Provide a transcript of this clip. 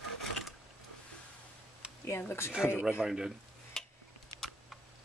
Yeah, it looks great. The red line did.